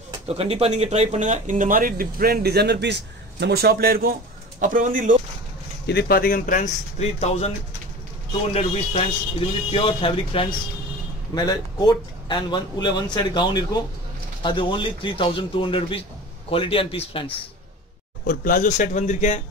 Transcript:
So கண்டிப்பாக நீங்கள் try பண்ணுங்க. இந்த மாதிரி different designer piece நம்ம ஷாப்பில் இருக்கும். அப்புறம் வந்து லோ இது பார்த்தீங்கன்னா friends, 3200 rupees friends. இது வந்து pure fabric friends. மேலே code and one உள்ள one side gown இருக்கும். அது only 3200 rupees. Quality and piece friends. ஒரு பிளாசோ செட் வந்திருக்கேன்.